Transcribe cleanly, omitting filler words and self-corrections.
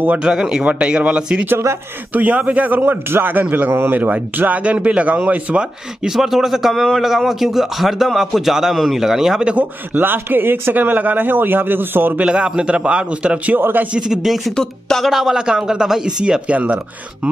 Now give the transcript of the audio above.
बार dragon, एक बार tiger वाला series चल रहा है। तो यहाँ पे क्या करूंगा, ड्रैगन पे लगाऊंगा मेरे भाई, ड्रैगन पे लगाऊंगा इस बार। इस बार थोड़ा सा कम अमाउंट लगाऊंगा क्योंकि हरदम आपको ज्यादा अमाउंट नहीं लगाना। यहाँ पे देखो लास्ट के 1 सेकंड में लगाना है और यहाँ पे देखो 100 रुपये लगा, अपने तरफ 8 उस तरफ 6। और गाइस जैसे कि देख सकते हो तगड़ा वाला काम करता भाई इसी ऐप के अंदर।